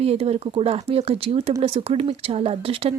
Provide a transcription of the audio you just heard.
5 వరకు కూడా మీ యొక్క జీవితంలో శుక్రుడు మీకు చాలా అదృష్టాన్ని.